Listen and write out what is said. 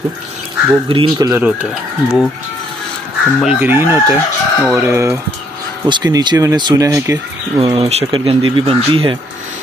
वो green colour होता है, वो मुकम्मल ग्रीन होता है। और उसके नीचे मैंने सुना है कि शकरकंदी भी बनती है।